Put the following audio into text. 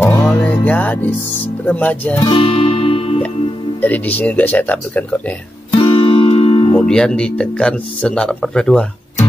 Oleh gadis remaja. Ya, jadi di sini juga saya tampilkan chordnya. Kemudian ditekan senar 4/2.